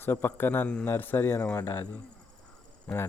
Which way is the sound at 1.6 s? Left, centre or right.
Left.